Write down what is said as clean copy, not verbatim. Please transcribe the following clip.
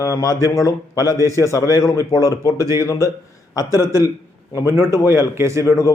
മാധ്യമങ്ങളും പല ദേശീയ സർവേകളും ഇപ്പോൾ റിപ്പോർട്ട് ചെയ്യുന്നുണ്ട്. അത്തരത്തിൽ മുന്നോട്ട് പോയാൽ കെ.സി. വേണുഗോപാൽ.